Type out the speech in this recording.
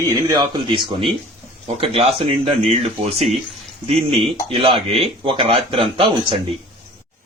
8 ఆకులు తీసుకొని ఒక గ్లాసు నిండా నీళ్లు పోసి దీన్ని ఇలాగే ఒక రాత్రంతా ఉంచండి.